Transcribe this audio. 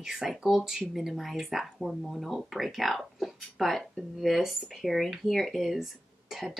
Cycle to minimize that hormonal breakout. But this pairing here is to